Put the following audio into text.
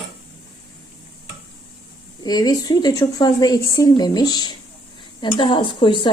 Ve suyu da çok fazla eksilmemiş. Yani daha az koysaydım.